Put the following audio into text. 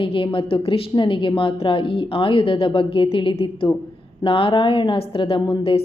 ಮತ್ತು ಕೃಷ್ಣನಿಗೆ ಮಾತ್ರ ಈ ಆಯುಧದ ಬಗ್ಗೆ ತಿಳಿದಿತ್ತು. ನಾರಾಯಣಾಸ್ತ್ರದ ಮುಂದೆ.